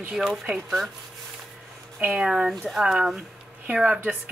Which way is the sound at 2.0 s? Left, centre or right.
Centre.